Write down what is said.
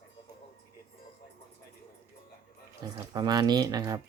นะครับ ประมาณนี้นะครับ